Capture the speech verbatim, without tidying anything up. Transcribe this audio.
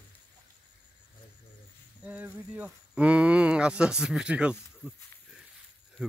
Video. হুম, আছে আছে video.